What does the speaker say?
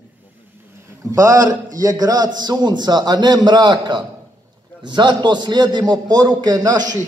Bar je grad sunca, a ne mraka. Zato slijedimo poruke naših.